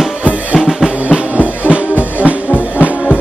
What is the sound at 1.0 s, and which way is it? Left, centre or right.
Music, right.